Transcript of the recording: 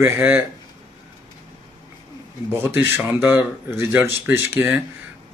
वह बहुत ही शानदार रिजल्ट्स पेश किए हैं।